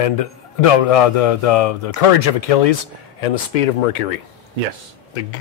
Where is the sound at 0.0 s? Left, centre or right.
Left.